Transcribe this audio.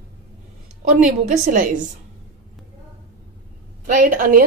और नींबू के slice, fried onion.